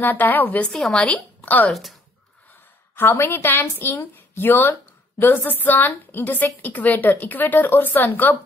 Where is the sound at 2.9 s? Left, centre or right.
Left.